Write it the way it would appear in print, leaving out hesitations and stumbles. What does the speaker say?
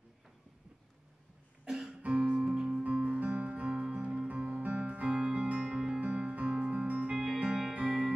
(no speech)